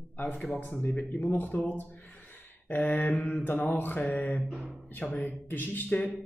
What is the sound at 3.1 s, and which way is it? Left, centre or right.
Speech, left.